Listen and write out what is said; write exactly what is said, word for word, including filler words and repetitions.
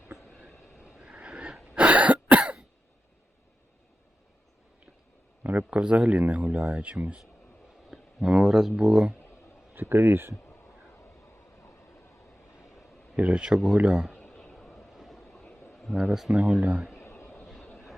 Рибка взагалі не гуляє чомусь. Минулий раз було цікавіше. Їжачок гуляв. Зараз не гуляє.